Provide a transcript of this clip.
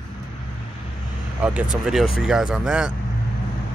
I'll get some videos for you guys on that.